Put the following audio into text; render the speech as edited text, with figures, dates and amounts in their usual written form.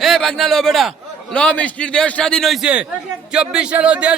এ বাগনা লো বেটা, ল মিষ্টির দেশ স্বাধীন হইছে 24 সাল দেশ।